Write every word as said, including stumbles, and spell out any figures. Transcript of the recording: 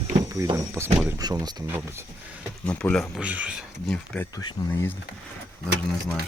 Поїдемо, посмотрим, що у нас там робиться на полях. Боже, щось днів п'ять точно не їздив. Навіть не знаю.